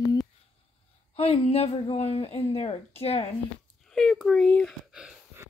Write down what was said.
I am never going in there again. I agree.